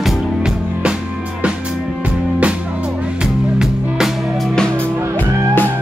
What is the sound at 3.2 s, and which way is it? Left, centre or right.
Music, centre.